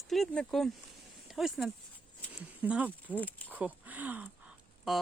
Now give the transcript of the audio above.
Пліднику ось на Набукко.